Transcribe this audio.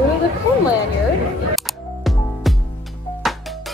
The pin lanyard.